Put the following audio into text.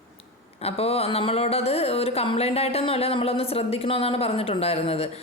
അപ്പോൾ നമ്മളോടത് ഒരു കംപ്ലൈൻ്റ് ആയിട്ടൊന്നുമല്ല, നമ്മളൊന്ന് ശ്രദ്ധിക്കണമെന്നാണ് പറഞ്ഞിട്ടുണ്ടായിരുന്നത്.